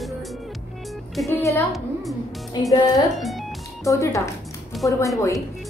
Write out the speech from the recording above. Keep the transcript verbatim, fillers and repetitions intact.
കിട്ടിയില്ലല്ലോ. ഇത് തോറ്റിട്ടാ, അപ്പൊ ഒരു പോയിന്റ് പോയി.